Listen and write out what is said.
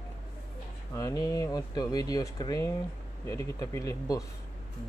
Ni untuk video screen, jadi kita pilih both.